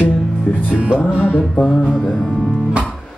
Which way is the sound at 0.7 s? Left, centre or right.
Right.